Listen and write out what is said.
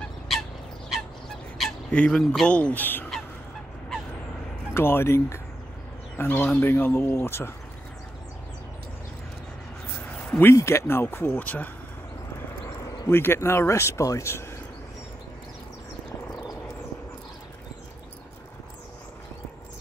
Even gulls gliding and landing on the water. We get no quarter. We get no respite.